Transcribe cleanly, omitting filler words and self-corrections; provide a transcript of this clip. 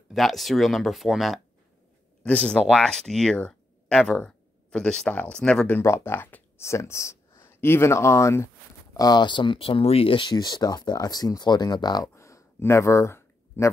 That serial number format, this is the last year ever for this style. It's never been brought back since. Even on some reissue stuff that I've seen floating about, never